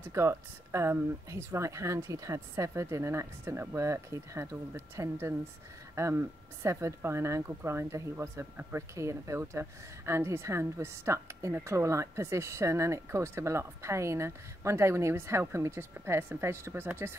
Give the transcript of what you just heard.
Got his right hand he'd had severed in an accident at work. He'd had all the tendons severed by an angle grinder. He was a brickie and a builder, and his hand was stuck in a claw-like position, and it caused him a lot of pain. And one day when he was helping me just prepare some vegetables, I just